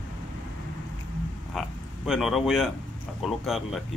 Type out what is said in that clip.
Ajá. Bueno, ahora voy a colocarla aquí.